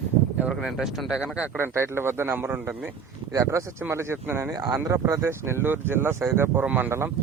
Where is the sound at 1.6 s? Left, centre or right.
Right.